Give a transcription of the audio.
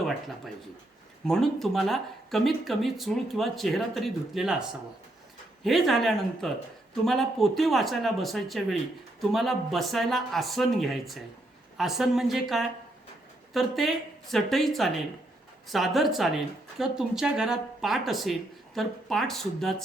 वाटला पाहिजे. म्हणून तुम्हाला कमीत कमी चूळ किंवा चेहरा तरी धुतलेला असावा. हे झाल्यानंतर तुम्हाला पोथी वाचायला बसायच्या वेळी तुम्हाला बसायला आसन घ्यायचं आहे. आसन म्हणजे काय, तर ते चटई चालेल, चादर चालेल किंवा तुमच्या घरात पाट असेल तर पाटसुद्धा.